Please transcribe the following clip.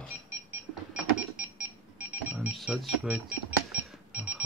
I'm satisfied.